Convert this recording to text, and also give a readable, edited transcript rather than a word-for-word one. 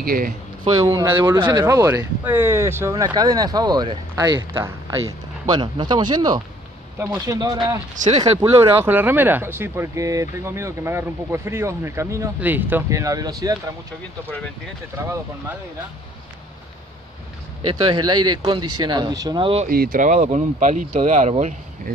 Que fue una devolución de favores. Eso, una cadena de favores. Ahí está, ahí está. Bueno, ¿nos estamos yendo? Estamos yendo ahora. ¿Se deja el pullover abajo de la remera? Sí, porque tengo miedo que me agarre un poco de frío en el camino. Listo. Que en la velocidad entra mucho viento por el ventilete trabado con madera. Esto es el aire acondicionado. Acondicionado y trabado con un palito de árbol.